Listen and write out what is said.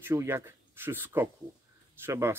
Jak przy skoku. Trzeba